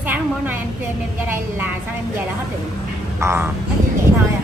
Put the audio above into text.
Sáng bữa nay anh kêu em đem ra đây là sao em về là hết điện. À. Nó chỉ vậy thôi à.